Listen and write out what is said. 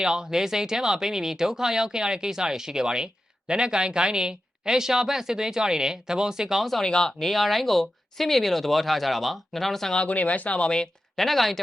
တောင်လေဆိပ်ထဲမှာပိတ်မိပြီးဒုက္ခရောက်ခဲ့ရတဲ့ကိစ္စတွေရှိခဲ့ပါတယ်။လက်နက်ကိုင်ဂိုင်းတွေအဲရှာဘတ်စစ်သွေးကြွတွေနဲ့သူပုန်စစ်ခေါင်းဆောင်တွေကနေရာတိုင်းကိုစစ်မြေပြင်လိုသဘောထားကြတာပါ။2025ခုနှစ်မတ်လမှာပဲလက်နက်ကိုင်